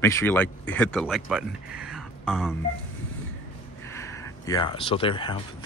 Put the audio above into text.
Make sure you hit the like button. Yeah, so they have